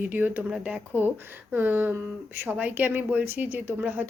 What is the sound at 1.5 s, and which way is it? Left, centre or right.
Speech, right.